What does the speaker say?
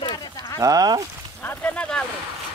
हाँ। हाथे ना घाल रे।